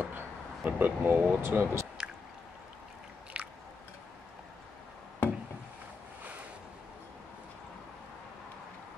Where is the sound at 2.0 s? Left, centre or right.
Centre.